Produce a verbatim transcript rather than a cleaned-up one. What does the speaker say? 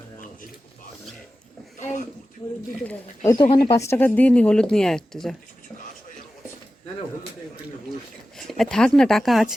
ওই তো ওখানে পাঁচ টাকা দিয়ে নি, হলুদ নিয়ে আয় একটু, যা। আর থাক না, টাকা আছে।